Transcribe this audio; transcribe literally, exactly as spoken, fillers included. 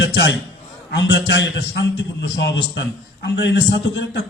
চাই, আমরা চাই এটা শান্তিপূর্ণ সহাবস্থান। আমরা এনে ছাতকের একটা।